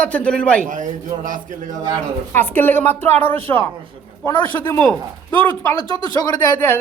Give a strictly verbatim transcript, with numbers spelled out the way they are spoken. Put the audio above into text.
যাচ্ছেন জলিল ভাই? ভাই, এই জোড়াটা আজকে লেগে আঠারোশো। আজকের লেগে মাত্র আঠারোশো। পনেরোশো দিমু, দূর পারলে চোদ্দশো করে দেয় দেয়।